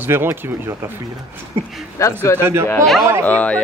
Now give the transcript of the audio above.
Verront qui il va pas fouiller là. That's good. Très bien. Yeah.